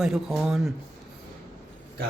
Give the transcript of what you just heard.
ทุกคน